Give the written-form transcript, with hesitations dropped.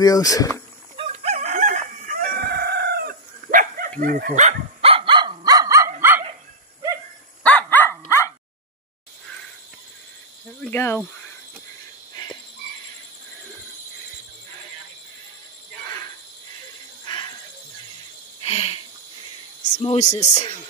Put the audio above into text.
Videos. Beautiful. There we go. It's Moses.